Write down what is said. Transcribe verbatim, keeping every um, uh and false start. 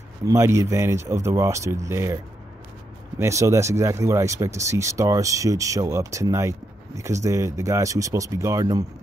mighty advantage of the roster there. And so that's exactly what I expect to see. Stars should show up tonight because they're the guys who are supposed to be guarding them.